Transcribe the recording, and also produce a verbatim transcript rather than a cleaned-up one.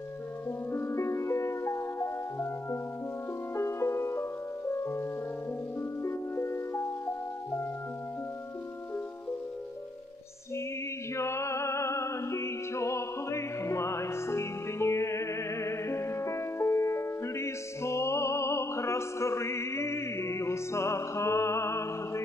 В сиянии теплых майских дней листок раскрылся каждый.